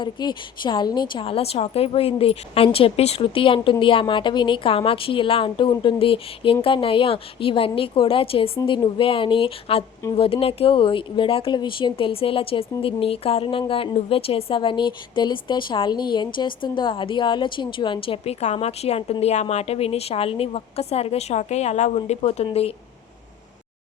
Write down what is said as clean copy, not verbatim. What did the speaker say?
శాలిని చాలా షాక్ అయిపోయింది అని చెప్పి శృతి అంటుంది. ఆ మాట విని కామాక్షి ఇలా అంటూ ఉంటుంది, ఇంకా నయం ఇవన్నీ కూడా చేసింది నువ్వే అని, వదినకు విడాకుల విషయం తెలిసేలా చేసింది నీ కారణంగా నువ్వే చేసావని తెలిస్తే శాలిని ఏం చేస్తుందో అది ఆలోచించు అని చెప్పి కామాక్షి అంటుంది. ఆ మాట విని శాలిని ఒక్కసారిగా షాక్ అయ్యి అలా ఉండిపోతుంది.